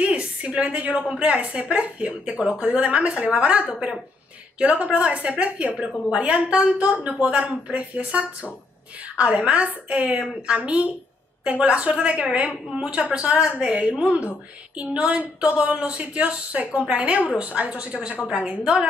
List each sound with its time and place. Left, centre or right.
0.0 s a woman's voice: right
5.8 s a woman's voice: centre